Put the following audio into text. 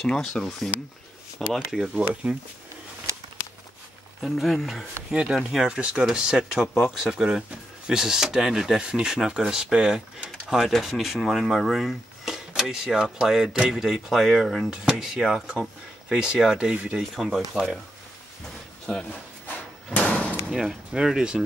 It's a nice little thing. I like to get it working. And then, yeah, down here I've just got a set-top box. I've got a, this is standard definition, I've got a spare high definition one in my room, VCR player, DVD player, and VCR DVD combo player. So, yeah, there it is in